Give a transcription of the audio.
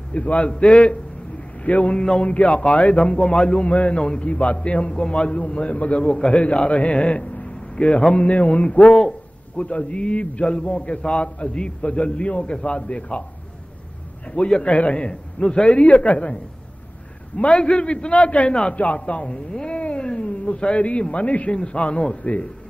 इस वास्ते कि न उनके अकायद हमको मालूम है, न उनकी बातें हमको मालूम है, मगर वो कहे जा रहे हैं कि हमने उनको कुछ अजीब जलवों के साथ, अजीब तजल्लियों के साथ देखा। वो ये कह रहे हैं, नुसैरी ये कह रहे हैं। मैं सिर्फ इतना कहना चाहता हूं नुसैरी मनिश इंसानों से।